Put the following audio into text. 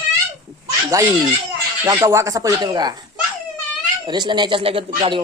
गाई. आमचा वाघ कसा पळतोय बघा. रेसला न्यायची असल्या गाडी.